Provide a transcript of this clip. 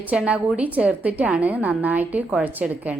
വെളിച്ചെണ്ണ കൂടി ചേർത്തിട്ടാണ് നന്നായിട്ട് കുഴച്ചെടുക്കേണ്ടത്.